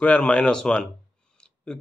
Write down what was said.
Minus 1.